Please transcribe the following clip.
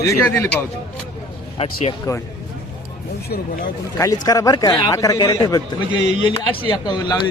हे काय दिली पावती? 851. खालीच करा बरं का, 11 कॅरेट आहे फक्त. म्हणजे यांनी 851 लावले.